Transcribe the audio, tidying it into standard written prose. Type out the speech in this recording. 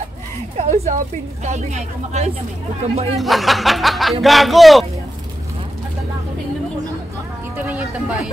Kausapin, sabi ko, kumakain kami. Huwag kang maingay. Gago! Ito na yung tambayan.